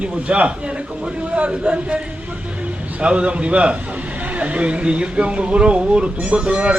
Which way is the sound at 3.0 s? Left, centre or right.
Right.